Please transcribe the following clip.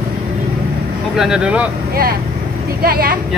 Mau belanja dulu? Ya, 3 ya. Ya.